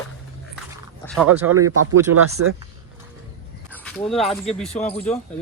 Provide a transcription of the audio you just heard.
আর সকাল সকাল ওই পাপুও চলে আসছে। বন্ধুরা, আজকে বিশ্বকর্মা পুজো।